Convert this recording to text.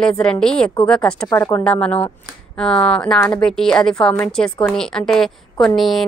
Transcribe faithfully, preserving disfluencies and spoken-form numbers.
Fertiliser అండి. ఎక్కువగా కష్టపడకుండా మనం నానబెట్టి అది ఫర్మెంట్ చేసుకొని, అంటే కొన్ని.